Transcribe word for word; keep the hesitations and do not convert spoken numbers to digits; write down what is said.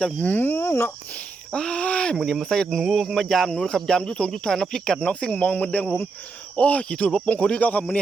จะหืมเนาะ อ้ายมื้อนี้มาใส่หนูมายามหนูครับยามยุทธงยุทธานะพิกัดน้องซิ่งมองเหมือนเดิมครับผมโอ้ยขี้ทูดบ่ปงคนที่เก่าครับมื้อนี้。